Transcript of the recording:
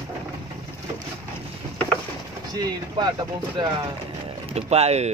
Si, teumpat tabung soda. Teumpat.